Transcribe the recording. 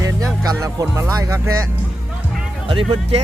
เห็นยังกันละคนมาไล่คักแท้ อันนี้เพิ่นแจ